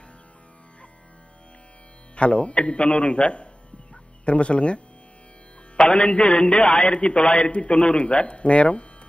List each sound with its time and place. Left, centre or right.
2.1 s a man's voice: left
3.9 s music: left
5.8 s a man's voice: left